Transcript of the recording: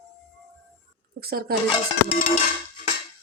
ఒకసారి కర్రీ చూసుకుందాం.